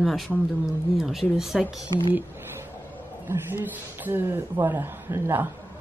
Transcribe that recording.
Ma chambre de mon lit, hein. J'ai le sac qui est juste, voilà, là.